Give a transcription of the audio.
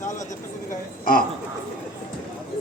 ఆ.